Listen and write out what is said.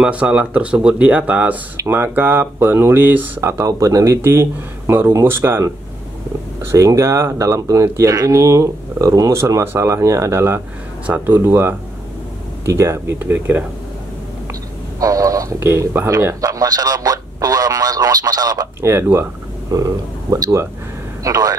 Masalah tersebut di atas, maka penulis atau peneliti merumuskan, sehingga dalam penelitian ini rumusan masalahnya adalah 1, 2, 3 begitu kira-kira. Oh. Oke, paham ya? Pak, masalah buat dua rumus masalah, Pak. Ya, dua. Buat dua. Dua.